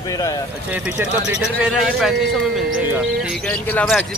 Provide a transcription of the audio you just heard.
Pair आया। अच्छा, ये फिशर का ब्रीडर पेयर है, ये 3500 में मिल जाएगा। ठीक है, इनके अलावा।